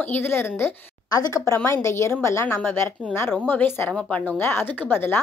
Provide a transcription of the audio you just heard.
இதிலிருந்து அதுக்கப்புறமா இந்த எறும்பெல்லாம் நம்ம விரட்டணும்னா ரொம்பவே சிரமம் பண்ணுங்க. அதுக்கு பதிலாக.